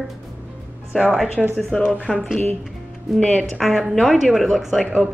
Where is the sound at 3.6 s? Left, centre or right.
Centre.